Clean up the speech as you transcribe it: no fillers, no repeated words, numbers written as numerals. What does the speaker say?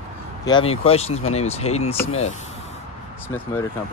If you have any questions, my name is Hayden Smith, Smith Motor Company.